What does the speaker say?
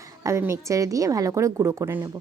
আমি মিক্সচারে দিয়ে ভালো করে গুঁড়ো করে নেব।